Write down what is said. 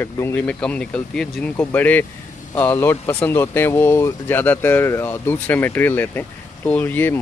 चकडूंगरी में कम निकलती है। जिनको बड़े लोड पसंद होते हैं वो ज़्यादातर दूसरे मटेरियल लेते हैं। तो ये